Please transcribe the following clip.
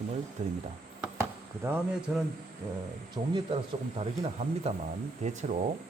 드립니다. 그 다음에 저는 종류에 따라서 조금 다르기는 합니다만 대체로.